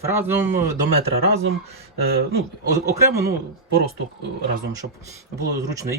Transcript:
Разом, до метра разом, ну, окремо, ну, по росту разом, щоб було зручно.